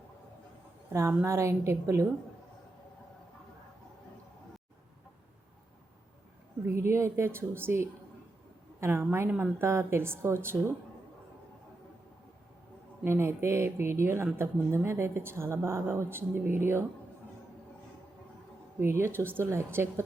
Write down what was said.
Ramanarayana temple. Video అయితే చూసి రామాయణం అంతా తెలుసుకోవచ్చు. నేనైతే వీడియోలు అంతకు ముందు మీద అయితే చాలా బాగా వచ్చింది వీడియో. వీడియో చూస్తూ లైక్ చేయకపోతే.